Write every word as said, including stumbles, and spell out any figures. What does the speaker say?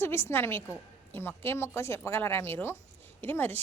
చూపిస్తున్నాను మీకు. ఈ మొక్క ఏం మొక్క చెప్పగలరా మీరు? ఇది మర్రి.